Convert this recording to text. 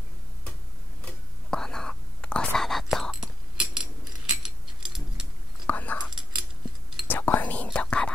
このお皿とこのチョコミントから。